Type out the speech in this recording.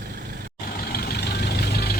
(no speech)